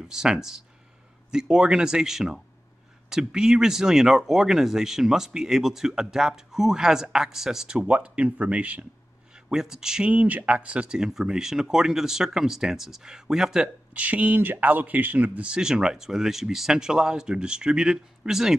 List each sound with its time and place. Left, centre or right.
0.1 s speech: centre
9.3 s speech: centre
10.1 s speech: right
13.9 s speech: right